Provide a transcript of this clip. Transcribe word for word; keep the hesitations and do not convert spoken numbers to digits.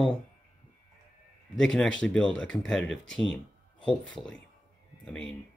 They can actually build a competitive team, hopefully. I mean,